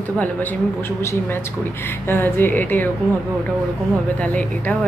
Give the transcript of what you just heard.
ভালোবাসি। আমি বসে বসেই ম্যাচ করি যে এটা এরকম হবে, ওটা ওরকম হবে, তাহলে এটা।